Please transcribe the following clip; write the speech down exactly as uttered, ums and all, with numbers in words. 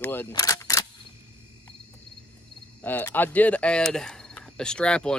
Go ahead and, uh, I did add a strap on.